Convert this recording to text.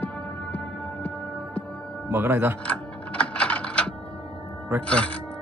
Mở cái này ra. Wrecker.